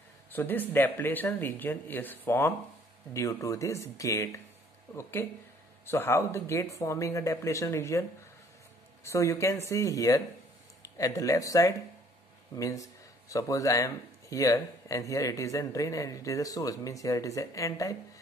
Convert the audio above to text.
So this depletion region is formed due to this gate. Okay, so how the gate forming a depletion region? So you can see here at the left side, means suppose I am here and here it is a drain and it is a source, means here it is an N type.